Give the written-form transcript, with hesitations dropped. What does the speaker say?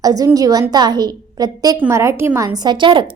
अजून जिवंत आहे प्रत्येक मराठी माणसाच्या रक्तात.